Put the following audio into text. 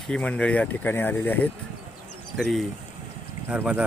ही मंडळी या ठिकाणी आलेली आहेत. तरी नर्मदा.